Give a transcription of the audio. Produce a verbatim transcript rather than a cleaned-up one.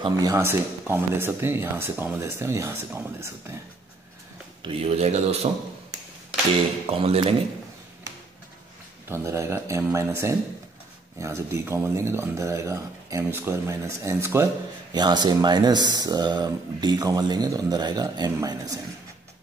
हम यहाँ से कॉमन ले सकते हैं, यहाँ से कॉमन ले सकते हैं और यहाँ से कॉमन ले सकते हैं। तो ये हो जाएगा दोस्तों, ए कॉमन ले लेंगे तो अंदर आएगा m minus N, यहाँ से डी कॉमन लेंगे तो अंदर आएगा m square minus n square, यहाँ से minus D common लेंगे तो अंदर आएगा m minus N.